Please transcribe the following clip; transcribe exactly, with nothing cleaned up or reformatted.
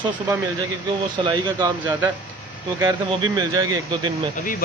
सुबह मिल जाएगी, क्योंकि वो सिलाई का काम ज़्यादा है, तो कह रहे थे वो भी मिल जाएगी एक दो दिन में। अभी।